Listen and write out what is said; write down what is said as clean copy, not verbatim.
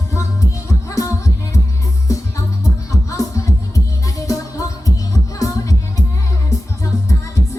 ของดีของเขาแน่ๆต้องบนของเขาเลยมีและได้โดนของดีของเขาแน่ๆช่องตาที่